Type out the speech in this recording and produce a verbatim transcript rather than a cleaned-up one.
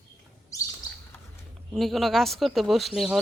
উনি কোনো কাজ করতে বসলে।